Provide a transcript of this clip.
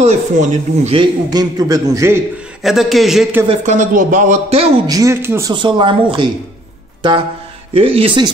Telefone de um jeito, o GameTurbo é de um jeito, é daquele jeito que vai ficar na global até o dia que o seu celular morrer, tá? E vocês